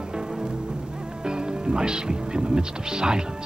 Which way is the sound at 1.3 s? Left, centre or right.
Right.